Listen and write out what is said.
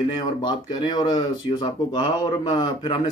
और बात करें और सीओ साहब को कहा और फिर हमने।